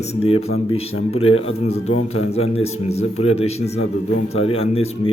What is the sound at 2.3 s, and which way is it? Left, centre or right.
A man's voice, left.